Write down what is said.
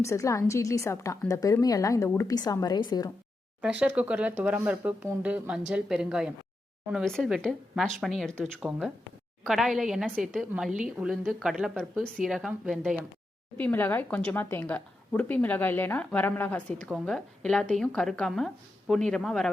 நிமிஷத்தில் 5 இட்லி சாப்பிட்டான். அந்த பெருமையெல்லாம் இந்த உடுப்பி சாம்பாரே சேரும். ப்ரெஷர் குக்கரில் துவரம்பருப்பு, பூண்டு, மஞ்சள், பெருங்காயம் 3 விசில் விட்டு மேஷ் பண்ணி எடுத்து வச்சுக்கோங்க. கடாயில் எண்ணெய் சேர்த்து மல்லி, உளுந்து, கடலைப்பருப்பு, சீரகம், வெந்தயம், உடுப்பி மிளகாய், கொஞ்சமாக தேங்காய். உடுப்பி மிளகாய் இல்லைன்னா வரமிளகாய் சேர்த்துக்கோங்க. எல்லாத்தையும் கருக்காமல் பொன்னிறமாக வர.